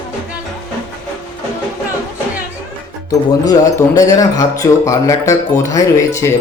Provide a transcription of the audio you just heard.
গেল। তো তোমরা অবশ্যই আসো। তো বন্ধুরা, তোমরা যারা ভাবছো পার্লারটা কোথায় রয়েছে।